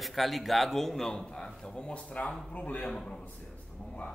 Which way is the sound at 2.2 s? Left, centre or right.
Left.